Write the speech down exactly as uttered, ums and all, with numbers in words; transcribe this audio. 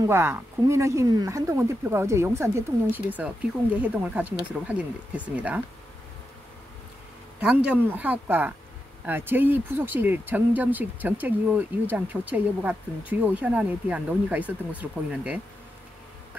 과 국민의힘 한동훈 대표가 어제 용산 대통령실에서 비공개 회동을 가진 것으로 확인됐습니다. 당정 화합과 제이 부속실 정점식 정책위의장 교체 여부 같은 주요 현안에 대한 논의가 있었던 것으로 보이는데,